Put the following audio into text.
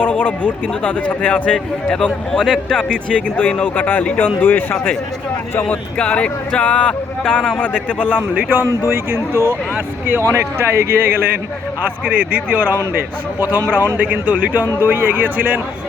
বড় বড় বুট কিন্তু তাদের সাথে আছে এবং অনেকটা পিছিয়ে কিন্তু এই নৌকাটা লিটন দুইয়ের সাথে। চমৎকার একটা টান আমরা দেখতে পারলাম। লিটন দুই কিন্তু আজকে অনেকটা এগিয়ে গেলেন আজকের এই দ্বিতীয় রাউন্ডে। প্রথম রাউন্ডে কিন্তু লিটন দুই এগিয়েছিলেন।